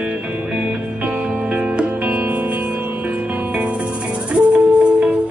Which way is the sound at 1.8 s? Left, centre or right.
Right.